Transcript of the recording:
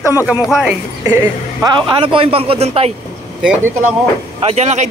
Ito magkamukha eh. Ano po yung bangko doon, tay? Teka, dito lang ho. Ah, dyan lang kay.